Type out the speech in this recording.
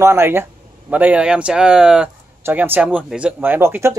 Loa này nhé. Và đây là em sẽ cho anh em xem luôn để dựng và em đo kích thước.